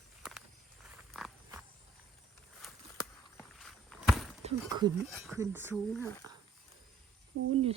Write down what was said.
เทิงขึ้น ขึ้นสูงอะ พู้นอยู่